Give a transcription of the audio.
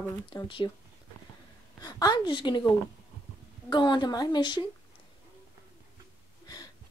Don't you? I'm just gonna go on to my mission.